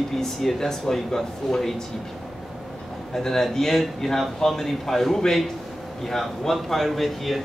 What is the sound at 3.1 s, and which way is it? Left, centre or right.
A man's voice, centre.